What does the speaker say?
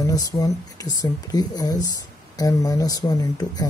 Minus 1, it is simply as n minus 1 into n.